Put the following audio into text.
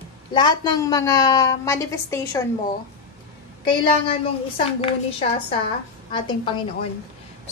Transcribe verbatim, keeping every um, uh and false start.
Lahat ng mga manifestation mo, kailangan mong isangguni siya sa ating Panginoon.